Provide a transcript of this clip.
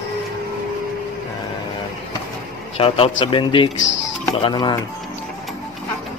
Shout out sa Bendix. Baka naman.